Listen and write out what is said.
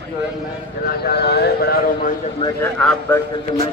जो है मैच खेला जा रहा है, बड़ा रोमांचक मैच है। आप बैठ करके मैच।